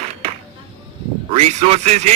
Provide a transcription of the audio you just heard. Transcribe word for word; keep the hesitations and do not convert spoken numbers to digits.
Resources here.